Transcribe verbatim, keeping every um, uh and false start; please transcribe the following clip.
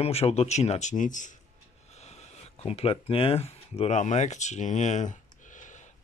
Musiał docinać nic kompletnie do ramek, czyli nie.